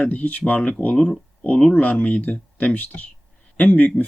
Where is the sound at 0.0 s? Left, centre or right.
Left.